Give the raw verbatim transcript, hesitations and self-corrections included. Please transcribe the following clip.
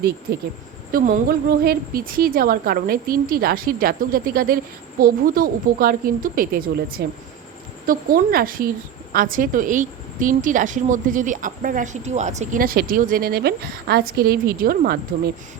দিক থেকে। তো মঙ্গল গ্রহের পিছিয়ে যাওয়ার কারণে তিনটি রাশির জাতক জাতিকাদের প্রভূত উপকার কিন্তু পেতে চলেছে। তো কোন রাশির আছে, তো এই তিনটি রাশির মধ্যে যদি আপনার রাশিটিও আছে কিনা সেটিও জেনে নেবেন আজকের এই ভিডিওর মাধ্যমে।